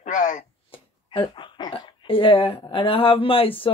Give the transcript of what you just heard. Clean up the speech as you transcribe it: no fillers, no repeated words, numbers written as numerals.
Right. Yeah, and I have my son.